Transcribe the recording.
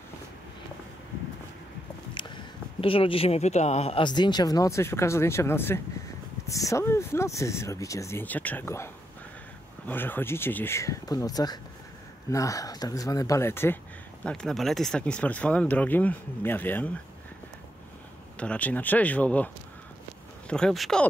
Dużo ludzi się mnie pyta, a zdjęcia w nocy, pokażę zdjęcia w nocy. Co wy w nocy zrobicie? Zdjęcia czego? Może chodzicie gdzieś po nocach na tak zwane balety. Na balety z takim smartfonem drogim, ja wiem. To raczej na trzeźwo, bo trochę szkoda.